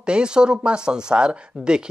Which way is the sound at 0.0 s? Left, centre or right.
Right.